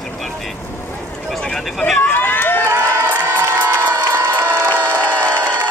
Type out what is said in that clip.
Far parte di questa grande famiglia.